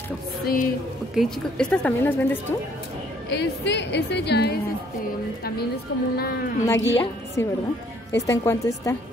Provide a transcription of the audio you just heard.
Sí. Ok, chicos, ¿estas también las vendes tú? Ese ya es, también es como una ¿Una guía? Sí, ¿verdad? ¿Esta en cuánto está?